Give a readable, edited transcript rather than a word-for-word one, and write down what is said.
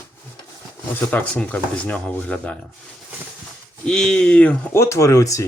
Ось отак сумка без нього виглядає. І отвори оці.